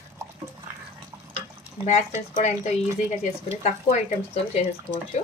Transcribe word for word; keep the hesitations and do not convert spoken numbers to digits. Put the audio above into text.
Bachelors కూడా ఎంతో ఈజీగా చేసుకుని తక్కువ ఐటమ్స్తో చేసేసుకోవచ్చు.